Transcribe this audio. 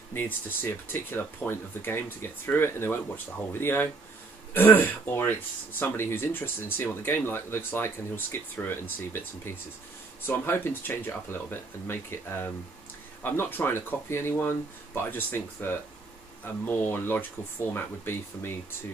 needs to see a particular point of the game to get through it, and they won't watch the whole video. Or it's somebody who's interested in seeing what the game looks like, and he'll skip through it and see bits and pieces. So I'm hoping to change it up a little bit and make it... I'm not trying to copy anyone, but I just think that a more logical format would be for me to